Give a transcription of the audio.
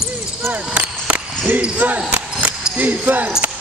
Defense! Defense! Defense!